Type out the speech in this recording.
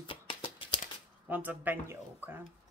Want dat ben je ook, hè.